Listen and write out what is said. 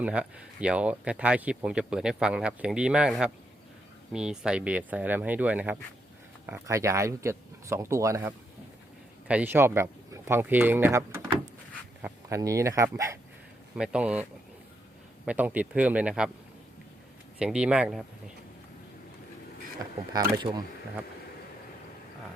นะฮะเดี๋ยวท้ายคลิปผมจะเปิดให้ฟังนะครับ เสียงดีมากนะครับ มีใส่เบสใส่อะไรมาให้ด้วยนะครับ ขยายลูกเจ็ดสองตัวนะครับ ใครที่ชอบแบบฟังเพลงนะครับ ครับคันนี้นะครับ ไม่ต้องติดเพิ่มเลยนะครับ เสียงดีมากนะครับนี่ ผมพามาชมนะครับ